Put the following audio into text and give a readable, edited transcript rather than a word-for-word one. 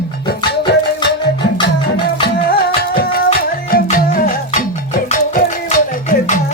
குண்டுமல்லி உனக்கு தானம்மா மாரியம்மா, குண்டுமல்லி உனக்கு.